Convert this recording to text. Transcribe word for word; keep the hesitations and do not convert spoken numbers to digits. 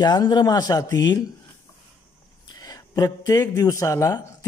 चांद्रमासातील प्रत्येक दिवसाला.